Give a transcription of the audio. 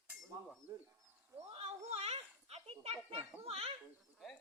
หนูเอาหัวเอาที่ตักตักหัว